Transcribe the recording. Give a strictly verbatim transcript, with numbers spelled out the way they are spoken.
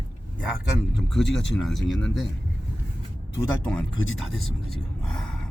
약간 좀 거지같이는 안 생겼는데 두 달 동안 거지 다 됐습니다 지금. 와.